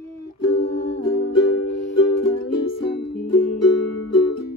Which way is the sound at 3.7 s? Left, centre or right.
Left.